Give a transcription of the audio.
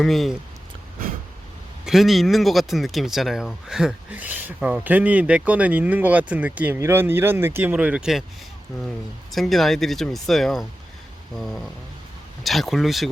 금이 괜히 있는 것 같은 느낌 있잖아요. 괜히 내 거는 있는 것 같은 느낌, 이런 느낌으로 이렇게 생긴 아이들이 좀 있어요. 잘 고르시고.